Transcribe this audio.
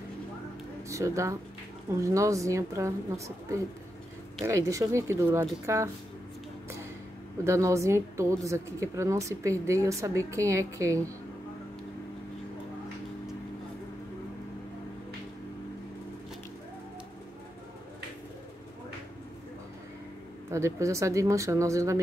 Deixa eu dar uns nozinhos pra não se perder. Peraí, deixa eu vir aqui do lado de cá. Vou dar nozinho em todos aqui, que é pra não se perder e eu saber quem é quem. Pra depois eu sair desmanchando. Nozinho da